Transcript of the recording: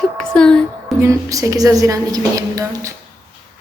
Çok güzel. Bugün 8 Haziran 2024.